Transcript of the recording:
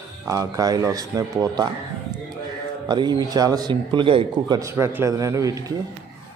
కాయలు వస్తున్నాయి, పూత. మరి ఇవి చాలా సింపుల్గా, ఎక్కువ ఖర్చు పెట్టలేదు నేను వీటికి.